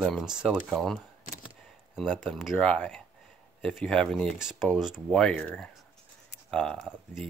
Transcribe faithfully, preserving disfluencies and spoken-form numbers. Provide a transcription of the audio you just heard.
Them in silicone and let them dry. If you have any exposed wire, uh, the